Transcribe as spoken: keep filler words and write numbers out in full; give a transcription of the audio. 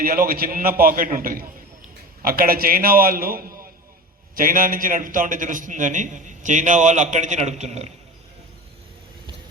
ఏరియాలో ఒక చిన్న పాకెట్ ఉంటుంది. అక్కడ చైనా వాళ్ళు చైనా నుంచి నడుపుతా ఉంటే తెలుస్తుందని చైనా వాళ్ళు అక్కడి నుంచి నడుపుతున్నారు.